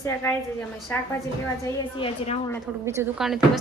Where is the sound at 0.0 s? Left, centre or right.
Centre.